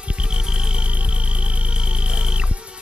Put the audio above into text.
(no speech)